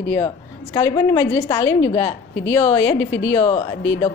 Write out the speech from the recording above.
Video. Sekalipun di majelis taklim juga video ya, di video, di.